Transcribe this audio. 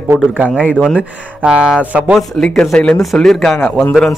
போட்டிருக்காங்க. இது வந்து சப்போஸ் லீக்கர் சைட்லேருந்து சொல்லியிருக்காங்க வந்துடும்.